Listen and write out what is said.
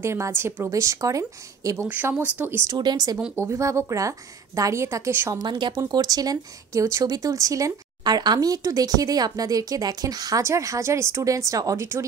মাঝে প্রবেশ করেন এবং সমস্ত স্টুডেন্টস এবং অভিভাবকরা দাঁড়িয়ে তাকে সম্মান জ্ঞাপন করছিলেন, কেউ ছবি তুলছিলেন। আর আমি একটু দেখিয়ে দিই আপনাদেরকে, দেখেন হাজার হাজার স্টুডেন্টসরা।